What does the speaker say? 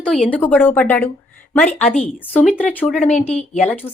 ఎందుకు గొడవ పడ్డాడు? మరి అది సుమిత్ర చూడడమేంటి? ఎలా?